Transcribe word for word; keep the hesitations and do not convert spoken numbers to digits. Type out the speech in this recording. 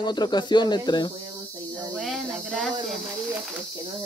En otra ocasión le traemos. Podemos ayudar. Bueno, gracias. María, pues que no.